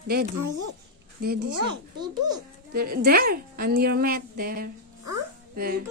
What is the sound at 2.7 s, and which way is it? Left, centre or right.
A woman's voice, right.